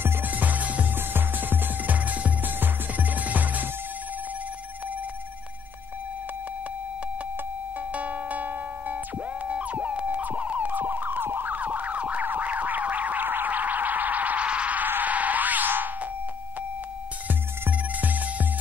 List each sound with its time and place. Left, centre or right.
0.0 s music: right
0.3 s music: right
0.9 s music: right
2.0 s music: right
7.9 s music: right
9.5 s a sound: right
14.9 s music: right
17.3 s music: right